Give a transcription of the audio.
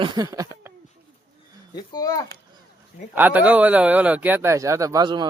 આ તો કહું ઓલો ઓલો કહેતા છે, આ તો બાજુમાં.